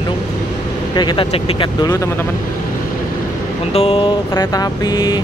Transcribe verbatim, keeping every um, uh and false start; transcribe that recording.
Oke, kita cek tiket dulu teman-teman. Untuk kereta api.